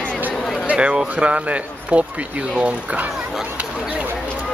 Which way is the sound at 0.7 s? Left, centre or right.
Centre.